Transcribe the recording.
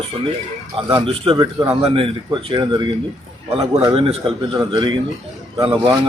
వస్తుంది. దాన్ని దృష్టిలో పెట్టుకుని అందరినీ రిక్వెస్ట్ చేయడం జరిగింది. వాళ్ళకు కూడా అవేర్నెస్ కల్పించడం జరిగింది. దానిలో భాగంగా.